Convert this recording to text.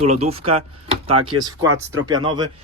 Lodówkę. Tak, jest wkład stropianowy.